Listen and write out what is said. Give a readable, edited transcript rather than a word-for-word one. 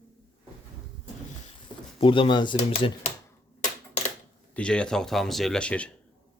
Burada mənzilimizin digər yataq otağımız yerləşir.